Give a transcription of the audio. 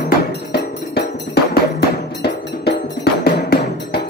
(no speech)